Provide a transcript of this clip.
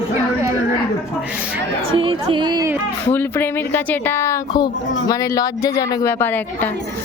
ছি ছি, ফুল প্রেমীর কাছে এটা খুব মানে লজ্জাজনক ব্যাপার একটা।